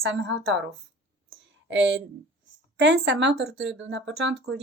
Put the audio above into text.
Samych autorów. Ten sam autor, który był na początku.